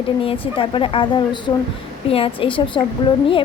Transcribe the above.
কেটে নিয়েছি, তারপরে আদা রসুন পেঁয়াজ এইসব সবগুলো নিয়ে।